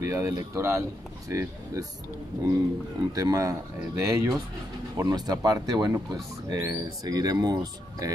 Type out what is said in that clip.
Electoral, ¿sí? Es un tema de ellos. Por nuestra parte, bueno, pues seguiremos.